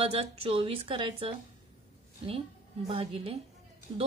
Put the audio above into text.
वजा 24 करायचं आणि भागिले.